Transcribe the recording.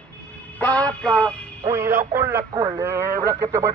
Caca, cuidado con la culebra que te va.